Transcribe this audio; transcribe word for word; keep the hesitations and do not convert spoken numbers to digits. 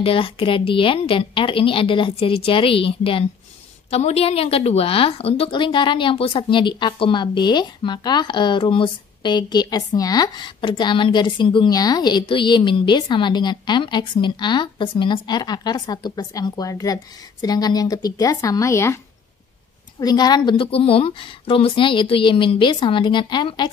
Adalah gradien dan R ini adalah jari-jari. Dan kemudian yang kedua, untuk lingkaran yang pusatnya di A, B, maka e, rumus P G S-nya, persamaan garis singgungnya, yaitu Y min B sama dengan M X min A plus minus R akar satu plus M kuadrat. Sedangkan yang ketiga sama ya, lingkaran bentuk umum, rumusnya yaitu Y min B sama dengan M X.